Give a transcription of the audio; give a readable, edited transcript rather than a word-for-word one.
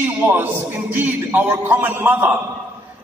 Was indeed our common mother.